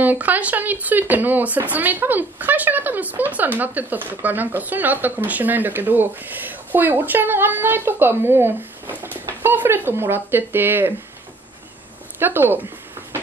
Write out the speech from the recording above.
会社についての説明、多分会社が多分スポンサーになってたとか、なんかそういうのあったかもしれないんだけど、こういうお茶の案内とかもパンフレットもらってて、あと。